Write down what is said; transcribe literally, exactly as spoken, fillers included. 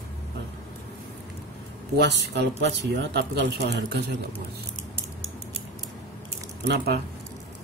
Puas, kalau puas ya, tapi kalau soal harga saya nggak puas. Kenapa?